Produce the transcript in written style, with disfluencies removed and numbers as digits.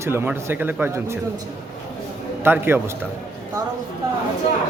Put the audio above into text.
ছিল মোটরসাইকেলে কয়জন ছিল? দুজন ছিল। তার কি অবস্থা? তার অবস্থা আছে।